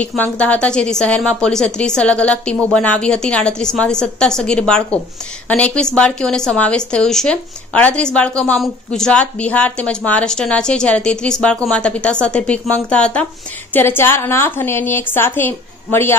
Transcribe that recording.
ભીખ માંગતા હતા, જેથી શહેરમાં પોલીસે 30 અલગ અલગ ટીમો બનાવી હતી અને 38માંથી 17 સગીર બાળકો અને 21 બાળકીઓનો સમાવેશ થયો છે. 38 બાળકોમાં અમુક ગુજરાત, બિહાર તેમજ મહારાષ્ટ્રના છે, જ્યારે 33 બાળકો માતા પિતા સાથે ભીખ માંગતા હતા, જ્યારે 4 અનાથ અને અન્ય એક સાથે મળી.